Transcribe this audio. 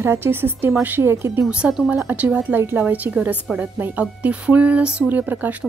घराची सिस्टीम अशी आहे की दिवसा तुम्हाला अजिबात लाईट लावायची गरज पडत नाही. अगदी फुल सूर्यप्रकाश.